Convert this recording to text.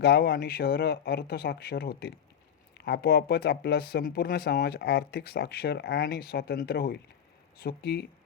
गाव आणि शहरं अर्थसाक्षर होतील. आपोआपच आपला संपूर्ण समाज आर्थिक साक्षर आणि स्वतंत्र होईल. सुखी.